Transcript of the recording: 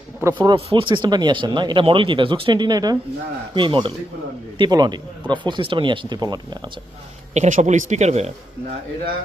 পুরো পুরো ফুল সিস্টেমটা নিয়ে আসেন না? এটা মডেল কি জুক্স 20 না এটা? না। কি মডেল? 111। পুরো ফুল সিস্টেমে নিয়ে আসেন 111 না? আচ্ছা, এখানে সবগুলো স্পিকার ভাই? না, এটা।